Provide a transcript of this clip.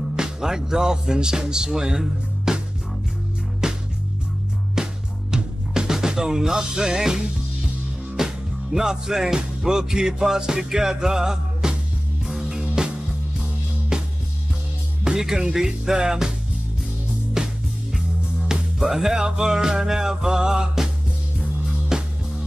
Like dolphins can swim. Though nothing, nothing will keep us together. We can beat them forever and ever.